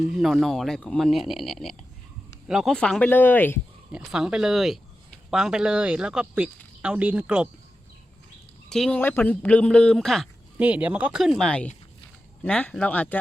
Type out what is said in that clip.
หน่อๆอะไรของมันเนี่ย เราก็ฝังไปเลยเนี่ยฝังไปเลย วางไปเลย แล้วก็ปิดเอาดินกลบ ทิ้งไว้เพลินลืมๆค่ะ นี่เดี๋ยวมันก็ขึ้นใหม่ นะ เราอาจจะ